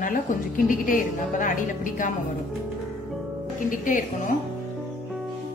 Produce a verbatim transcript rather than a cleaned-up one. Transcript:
அதனால கொஞ்சம் கிண்டிக்கிட்டே இருங்க, அப்பதான் அடியில் பிடிக்காம வரும். கிண்டிக்கிட்டே இருக்கணும்.